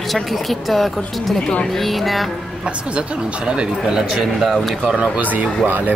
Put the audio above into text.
C'è anche il kit con tutte le pennine. Ma scusa, tu non ce l'avevi quell'agenda unicorno così uguale?